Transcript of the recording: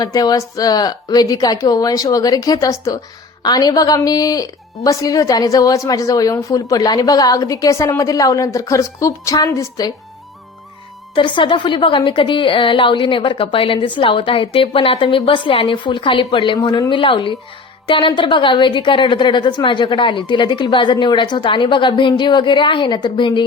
तेव्हाच वेदिका किंवा वंश वगैरे घेत असतो. आणि बघा, मी बसलेली होते आणि जवळच माझ्याजवळ येऊन फुल पडलं आणि बघा, अगदी केसांमध्ये लावल्यानंतर खरंच खूप छान दिसतंय. तर सदाफुली बघा, मी कधी लावली नाही बरं का, पहिल्यांदाच लावत आहे. ते पण आता मी बसले आणि फुल खाली पडले म्हणून मी लावली. त्यानंतर बघा, वेदिका रडत रडतच माझ्याकडे आली. तिला देखील बाजार निवडायचा होता. आणि बघा, भेंडी वगैरे आहे ना, तर भेंडी.